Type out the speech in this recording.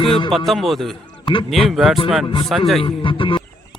19. New batsman Sanjay.